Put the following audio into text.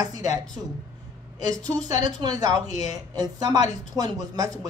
I see that too. It's two set of twins out here, and somebody's twin was messing with.